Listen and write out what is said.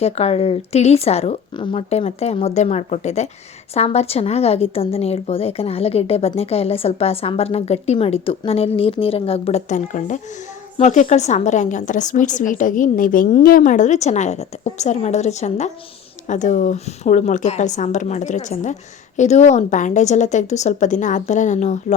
ಕಾಳು ತಿಳಿ ಸಾರು, ಮೊಟ್ಟೆ ಮತ್ತು ಮುದ್ದೆ ಮಾಡಿಕೊಟ್ಟಿದ್ದೆ. ಸಾಂಬಾರು ಚೆನ್ನಾಗಾಗಿತ್ತು ಅಂತಲೇ ಹೇಳ್ಬೋದು. ಯಾಕಂದರೆ ಆಲೂಗೆಡ್ಡೆ ಬದನೆಕಾಯಿ ಎಲ್ಲ ಸ್ವಲ್ಪ ಸಾಂಬಾರನ್ನ ಗಟ್ಟಿ ಮಾಡಿತ್ತು. ನಾನೆಲ್ಲಿ ನೀರು ನೀರಂಗೆ ಆಗ್ಬಿಡುತ್ತೆ ಅಂದ್ಕೊಂಡೆ. ಮೊಳಕೆ ಕಾಳು ಸಾಂಬಾರು ಹಂಗೆ ಒಂಥರ ಸ್ವೀಟ್ ಸ್ವೀಟಾಗಿ ನೀವು ಹೆಂಗೆ ಮಾಡಿದ್ರು ಚೆನ್ನಾಗಾಗುತ್ತೆ. ಉಪ್ಸಾರು ಮಾಡಿದ್ರೆ ಚೆಂದ, ಅದು ಹುಳು ಮೊಳಕೆ ಕಾಳು ಸಾಂಬಾರು ಮಾಡಿದ್ರೆ ಚೆಂದ. ಇದು ಒಂದು ಬ್ಯಾಂಡೇಜೆಲ್ಲ ತೆಗೆದು ಸ್ವಲ್ಪ ದಿನ ಆದಮೇಲೆ ನಾನು.